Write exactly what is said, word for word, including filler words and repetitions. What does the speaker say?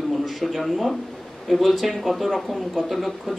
মনুষ্য জন্ম। এ বলছেন কত রকম, কত লক্ষ।